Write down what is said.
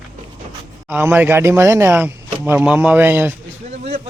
આ અમારી ગાડીમાં છે ને, આ મારા મામા હવે અહીંયા.